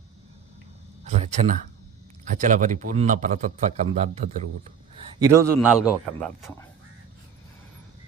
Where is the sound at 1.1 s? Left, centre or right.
Right.